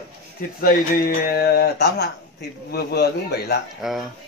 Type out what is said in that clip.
Thịt dày thì 8 lạng, thịt vừa vừa đúng 7 lạng.